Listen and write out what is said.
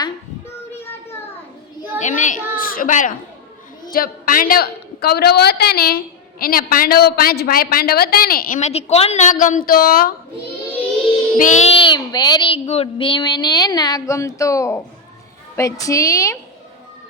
એમને ઉભા રહો. જો પાંડવ કૌરવો હતા ને, એના પાંડવો પાંચ ભાઈ પાંડવ હતા ને, એમાંથી કોણ ના ગમતો? ભીમ. Very good. Bhim એને ના ગમતો. પછી.